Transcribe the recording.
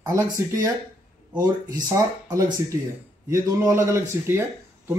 अलग सिटी है और हिसार अलग सिटी है, ये दोनों अलग अलग सिटी है। तो।